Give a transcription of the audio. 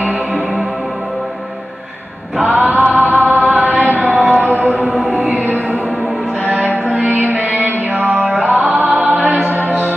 I know you, that gleam in your eyes.